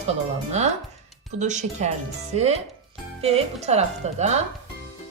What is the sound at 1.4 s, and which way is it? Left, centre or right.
Speech, right.